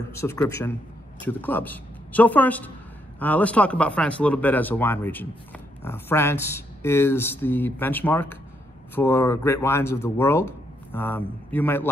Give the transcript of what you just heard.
Subscription to the clubs. So first, let's talk about France a little bit as a wine region. France is the benchmark for great wines of the world. You might